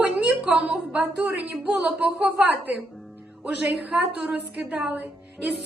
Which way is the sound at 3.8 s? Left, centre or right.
Right.